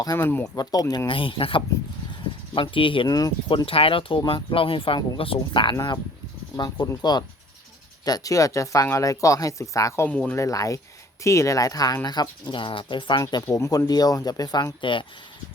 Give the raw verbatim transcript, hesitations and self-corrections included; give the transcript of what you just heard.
ให้มันหมดว่าต้มยังไงนะครับ บางทีเห็นคนใช้แล้วโทรมาเล่าให้ฟังผมก็สงสารนะครับ บางคนก็ จะเชื่อจะฟังอะไรก็ให้ศึกษาข้อมูลหลาย ๆ ที่หลาย ๆ ทางนะครับ อย่าไปฟังแต่ผมคนเดียว อย่าไปฟังแต่